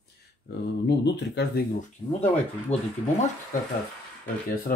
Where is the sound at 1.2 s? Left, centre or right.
Left.